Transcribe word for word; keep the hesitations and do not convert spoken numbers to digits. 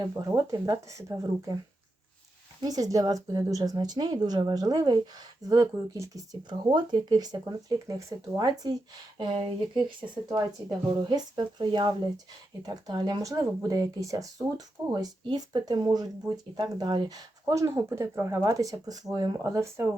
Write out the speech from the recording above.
Бороти, брати себе в руки. Місяць для вас буде дуже значний, дуже важливий, з великою кількістю пригод, якихось конфліктних ситуацій, якихось ситуацій, де вороги себе проявлять і так далі. Можливо, буде якийсь суд, в когось іспити можуть бути і так далі. В кожного буде програватися по-своєму, але все.